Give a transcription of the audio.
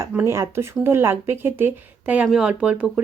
মানে এত সুন্দর লাগবে খেতে, তাই আমি অল্প অল্প করে।